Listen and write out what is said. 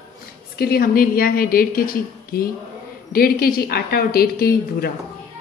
इसके लिए हमने लिया है 1.5 kg घी, 1.5 kg आटा और 1.5 kg बूरा।